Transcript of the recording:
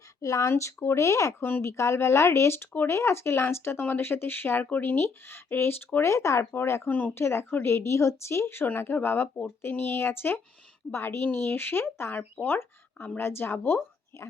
Lunch করে এখন বিকালবেলা রেস্ট করে, আজকে লাঞ্চটা তোমাদের সাথে শেয়ার করিনি, রেস্ট করে তারপর এখন উঠে দেখো রেডি হচ্ছি। সোনাকে ওর বাবা পড়তে নিয়ে গেছে, বাড়ি নিয়ে এসে তারপর আমরা যাব।